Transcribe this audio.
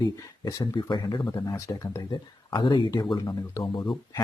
S&P 500 ಮತ್ತು Nasdaq ಅಂತ ಇದೆ. ಅದರ ETFಗಳನ್ನು ನೀವು ತೊಗೊಬೋದು.